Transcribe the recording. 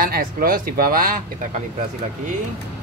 Exclose di bawah, kita kalibrasi lagi.